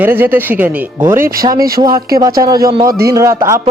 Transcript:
হেরে যেতে শিখেনি। গরিব স্বামী সোহাগকে বাঁচানোর জন্য দিনরাত।